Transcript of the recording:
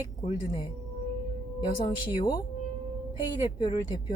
골드넷 여성 CEO 페이 대표를 대표.